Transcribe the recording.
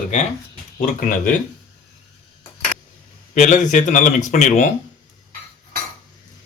இருக்கேன் உருக்குனது. இப்போ எல்லாத்தையும் சேர்த்து நல்லா மிக்ஸ் பண்ணிடுவோம்.